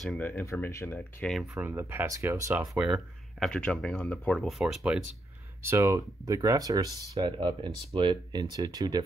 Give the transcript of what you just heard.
The information that came from the PASCO software after jumping on the portable force plates. So the graphs are set up and split into two different.